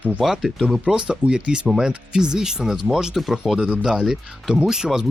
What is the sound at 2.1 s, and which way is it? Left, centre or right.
Speech, right.